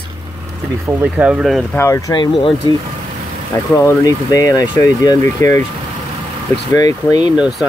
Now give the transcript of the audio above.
To be fully covered under the powertrain warranty. I crawl underneath the van, I show you the undercarriage. Looks very clean, no sign.